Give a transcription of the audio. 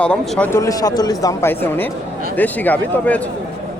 দাম 46-47 দাম পাইছে উনি, দেশি গাভি, তবে।